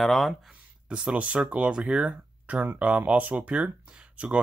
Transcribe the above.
That on. This little circle over here also appeared. So go